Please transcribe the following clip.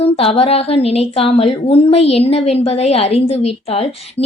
தவறாக நினைக்காமல் உண்மை என்னவென்பதை அறிந்துவிட்டால்.